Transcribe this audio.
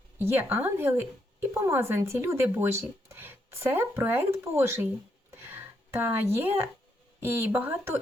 Є ангели і помазанці, люди Божі. Це проект Божий. Та є і багато.